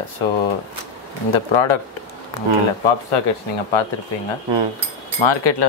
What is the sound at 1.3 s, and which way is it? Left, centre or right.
Speech, left.